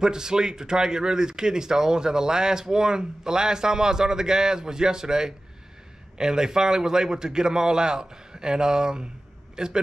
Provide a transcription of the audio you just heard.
Put to sleep to try to get rid of these kidney stones. And the last time I was under the gas was yesterday, and they finally was able to get them all out. And it's been